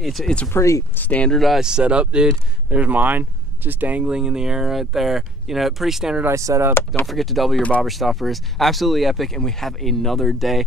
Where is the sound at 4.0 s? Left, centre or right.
Centre.